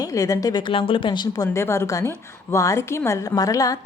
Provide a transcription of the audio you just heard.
లేదంటే వికలాంగుల పెన్షన్ పొందేవారు కానీ వారికి మరలా.